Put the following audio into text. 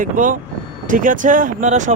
দেখবো। ঠিক আছে, আপনারা সব।